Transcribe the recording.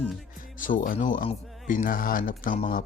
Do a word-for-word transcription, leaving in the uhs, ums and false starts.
So ano ang pinahanap ng mga